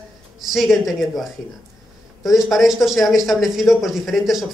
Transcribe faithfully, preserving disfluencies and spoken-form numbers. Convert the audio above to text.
Siguen teniendo angina. Entonces, para esto se han establecido, pues, diferentes opciones.